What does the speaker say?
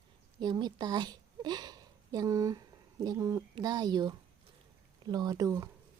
ยังไม่ตาย ยังได้อยู่ รอดู